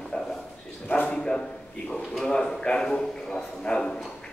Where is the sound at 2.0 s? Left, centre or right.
Centre.